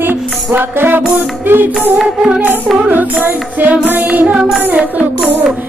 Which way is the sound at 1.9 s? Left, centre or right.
Centre.